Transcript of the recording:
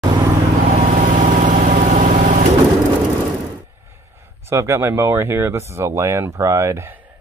So I've got my mower here. This is a Land Pride.